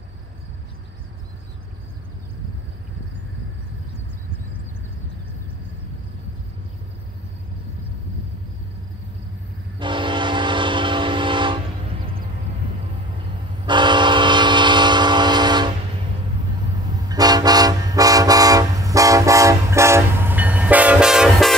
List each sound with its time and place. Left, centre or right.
9.8 s train: centre
13.7 s train: centre
17.1 s toot: centre